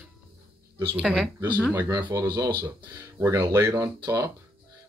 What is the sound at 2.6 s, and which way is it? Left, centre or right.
Speech, right.